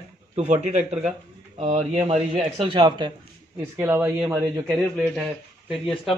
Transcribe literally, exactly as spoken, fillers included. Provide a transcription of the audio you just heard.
To forty tractor का, और ये हमारी जो एक्सल शाफ्ट है, इसके अलावा ये हमारे जो कैरियर प्लेट है, फिर ये स्टब।